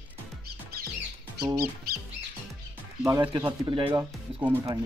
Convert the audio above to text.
तो धागा इसके साथ चिपक जाएगा, इसको हम उठाएंगे।